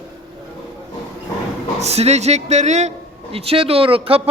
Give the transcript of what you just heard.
Silecekleri içe doğru kapat.